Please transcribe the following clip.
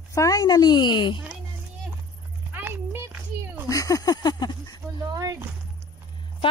Finally! Finally, I meet you! Oh Lord.